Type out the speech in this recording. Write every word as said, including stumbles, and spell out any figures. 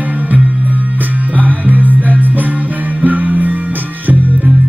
I guess that's more than I should.